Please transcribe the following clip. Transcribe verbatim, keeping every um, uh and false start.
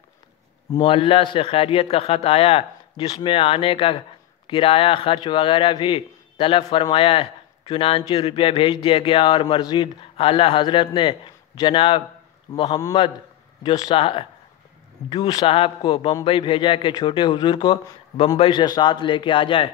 मोहल्ला से खैरियत का ख़त आया, जिसमें आने का किराया, ख़र्च वगैरह भी तलब फरमाया। चुनांचे रुपया भेज दिया गया और मज़ीद आला हज़रत ने जनाब मोहम्मद जो साह जू साहब को बम्बई भेजा कि छोटे हुजूर को बम्बई से साथ लेके आ जाएं।